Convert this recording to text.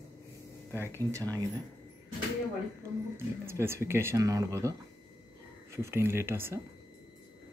Packing ಚೆನ್ನಾಗಿದೆ. Specification ನೋಡ್ಬೋದು, 15 litres.